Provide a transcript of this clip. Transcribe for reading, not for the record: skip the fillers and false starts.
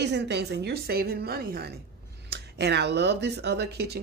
Things, and you're saving money, honey. And I love this other kitchen.